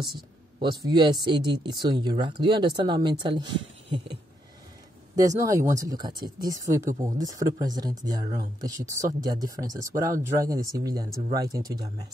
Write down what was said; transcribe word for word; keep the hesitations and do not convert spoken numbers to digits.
Was U S A did so in Iraq? Do you understand how mentally? There's no how you want to look at it. These three people, these three presidents, they are wrong. They should sort their differences without dragging the civilians right into their mess.